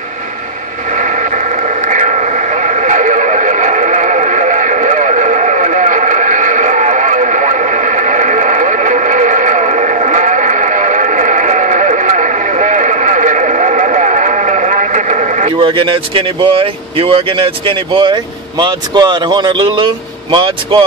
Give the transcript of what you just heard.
You working that skinny boy? You working that skinny boy? Mod Squad, Honolulu. Mod Squad.